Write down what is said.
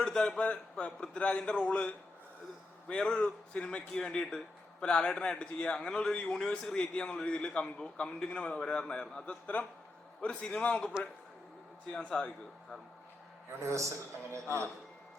എടുത്താൽ ഇപ്പൊ പൃഥ്വിരാജിന്റെ റോള് വേറൊരു സിനിമയ്ക്ക് വേണ്ടിയിട്ട് ഇപ്പൊ ലാലേട്ടനായിട്ട് ചെയ്യുക, അങ്ങനെയുള്ളൊരു യൂണിവേഴ്സ് ക്രിയേറ്റ് ചെയ്യാന്നുള്ള രീതിയിൽ കമന്റ് ഇങ്ങനെ വരാറുണ്ടായിരുന്നു. അത് അത്തരം ഒരു സിനിമ നമുക്ക് ചെയ്യാൻ സാധിക്കും കാരണം യൂണിവേഴ്സൽ അങ്ങനെ.